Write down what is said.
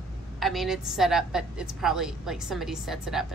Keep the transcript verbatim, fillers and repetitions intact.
I mean, it's set up, but it's probably like somebody sets it up.